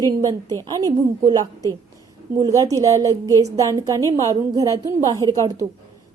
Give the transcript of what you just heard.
बनते आणि भुंकू लागते. मुलगा तिला लगेच दांडकाने मारून घरातून बाहेर काढतो.